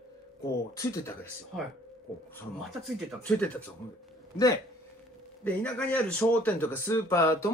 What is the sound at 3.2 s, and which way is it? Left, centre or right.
Speech, centre.